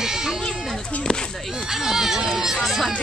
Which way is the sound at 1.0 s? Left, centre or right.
Centre.